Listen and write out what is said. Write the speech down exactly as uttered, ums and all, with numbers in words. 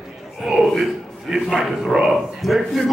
Oh, this, this fight is rough. Technical.